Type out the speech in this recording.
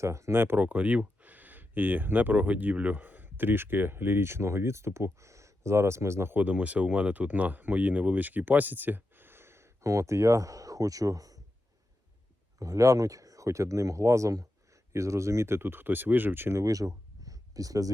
Не про корів і не про годівлю, трішки ліричного відступу. Зараз ми знаходимося у мене тут на моїй невеличкій пасіці. От, і я хочу глянути хоч одним глазом і зрозуміти, тут хтось вижив чи не вижив після зими.